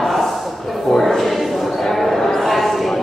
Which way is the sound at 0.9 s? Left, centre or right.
Centre.